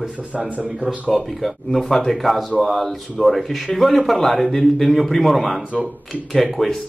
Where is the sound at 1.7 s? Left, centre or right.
Centre.